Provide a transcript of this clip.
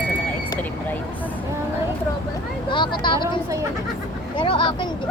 Sa mga extreme rides. Nakakatakot yun sa'yo. Pero akin, di.